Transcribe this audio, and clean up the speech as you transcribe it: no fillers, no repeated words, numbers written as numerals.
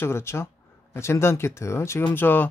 그렇죠. 진단키트. 지금 저